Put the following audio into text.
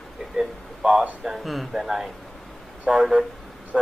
it in the past and then I solved it. So.